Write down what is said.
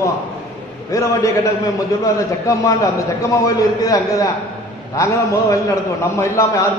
வீரபாண்டிய கட்டபொம்மன் சொல்லுவார், அந்த ஜக்கம்மாண்டு, அந்த ஜக்கம்மா கோயில் இருக்குது அங்கே தான். நாங்கள் தான் முதல் வழி நடத்துவோம். நம்ம இல்லாமல் யாருமே.